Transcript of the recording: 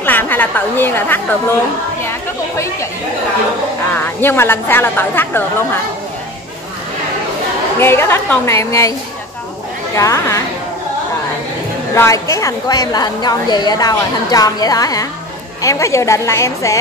Làm hay là tự nhiên là thắt được luôn? Dạ, có cô Thúy chị. À, nhưng mà lần sau là tự thắt được luôn hả? Nghi có thích môn này không Nghi? Dạ có. Có hả? À. Rồi cái hình của em là hình con gì ở đâu rồi? Hình tròn vậy thôi hả? Em có dự định là em sẽ